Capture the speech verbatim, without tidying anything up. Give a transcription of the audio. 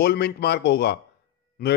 गोल mint mark होगा।